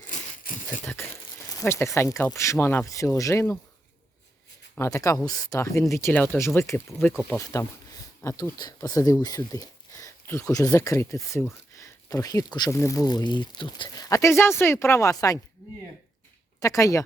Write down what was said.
Це так. Бачите, Санька обшмонав цю ожину. Вона така густа. Він вітіля отож викопав там, а тут посадив усюди. Тут хочу закрити цю прохідку, щоб не було її тут. А ти взяв свої права, Сань? Ні. Така я.